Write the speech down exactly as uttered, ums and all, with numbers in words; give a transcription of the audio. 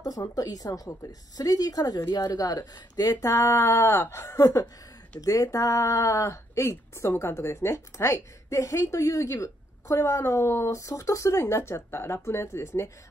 トソンとイーサン・ホークです。スリーディー彼女リアルガール。出たー出たー。エイ・ツトム監督ですね。はい。で、Hate U Give。これはあのー、ソフトスルーになっちゃったラップのやつですね。